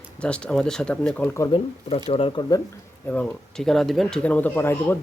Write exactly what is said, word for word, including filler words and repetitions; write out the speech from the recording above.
Just আমাদের সাথে আপনি কল করবেন, প্রোডাক্ট অর্ডার করবেন এবং ঠিকানা দিবেন, ঠিকানা মতো পাঠিয়ে দেবো।